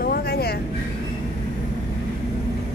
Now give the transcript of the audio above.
Luôn á cả nhà.